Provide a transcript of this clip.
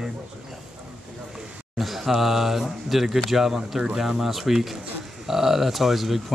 Did a good job on third down last week. That's always a big point.